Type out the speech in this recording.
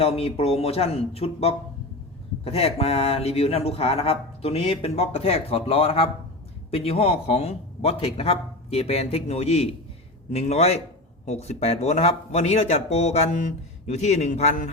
เรามีโปรโมชั่นชุดบล็อก กระแทกมารีวิวแนะนำลูกค้านะครับ ตัวนี้เป็นบล็อกกระแทกถอดล้อนะครับ เป็นยี่ห้อของ b o t e c นะครับ Japan Technology 168 โวลต์นะครับ วันนี้เราจัดโปรกันอยู่ที่